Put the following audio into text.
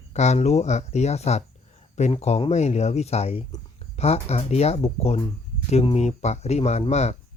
การรู้อริยสัจเป็นของไม่เหลือวิสัย พระอริยบุคคลจึงมีปริมาณมาก